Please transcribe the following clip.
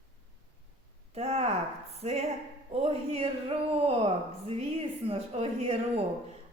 Так, це огірок, звісно ж, огірок.